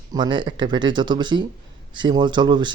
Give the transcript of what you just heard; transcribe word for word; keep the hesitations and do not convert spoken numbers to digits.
মানে একটা ব্যাটারি যত বেশি সেই মোবাইল চলবে বেশি।